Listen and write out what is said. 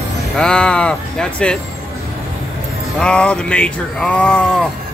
Ah, that's it. Oh, the major. Oh.